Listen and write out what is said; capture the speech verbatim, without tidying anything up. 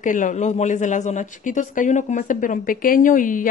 Que lo, los moldes de las donas chiquitos, que hay uno como este pero en pequeño y ya.